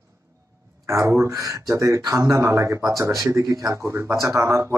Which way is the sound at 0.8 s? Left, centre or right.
Right.